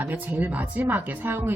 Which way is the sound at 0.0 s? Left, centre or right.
Right.